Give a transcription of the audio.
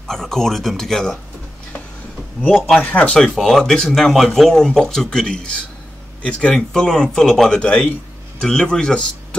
I recorded them together. What I have so far, this is now my Voron box of goodies. It's getting fuller and fuller by the day. Deliveries are